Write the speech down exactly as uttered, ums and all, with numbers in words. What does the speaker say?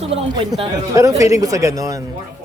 Wala akong kwenta. Pero ang feeling mo sa ganon?